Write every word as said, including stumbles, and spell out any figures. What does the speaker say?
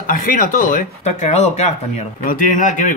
Ajeno a todo, eh. Está cagado acá esta mierda. No tiene nada que ver.